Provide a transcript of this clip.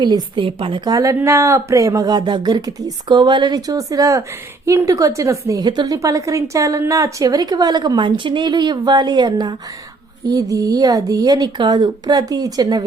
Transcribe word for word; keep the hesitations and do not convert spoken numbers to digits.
పిలిస్తే పలకాలన్నా, ప్రేమగా దగ్గరికి తీసుకోవాలని చూసినా, ఇంటికొచ్చిన స్నేహితుల్ని పలకరించాలన్నా, చివరికి వాళ్ళకి మంచినీళ్ళు ఇవ్వాలి అన్నా, ఇది అది అని కాదు, ప్రతి చిన్న.